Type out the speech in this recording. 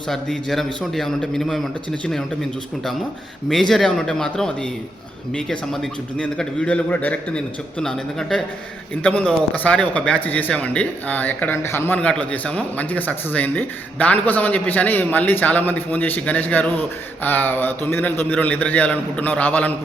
సర్ది, జ్వరం ఇటువంటి ఏమైనా ఉంటే మినిమం ఏమంటే చిన్న చిన్న ఏమంటే మేము చూసుకుంటాము. మేజర్ ఏమైనా ఉంటే మాత్రం అది మీకే సంబంధించి ఉంటుంది. ఎందుకంటే వీడియోలో కూడా డైరెక్ట్ నేను చెప్తున్నాను. ఎందుకంటే ఇంతకుముందు ఒకసారి ఒక బ్యాచ్ చేసామండి, ఎక్కడంటే హనుమాన్ ఘాట్లో చేసాము, మంచిగా సక్సెస్ అయింది. దానికోసం అని చెప్పేసి అని మళ్ళీ చాలామంది ఫోన్ చేసి గణేష్ గారు 9 నెలలు 9 రోజులు నిద్ర చేయాలనుకుంటున్నాం, రావాలనుకుంటున్నాం.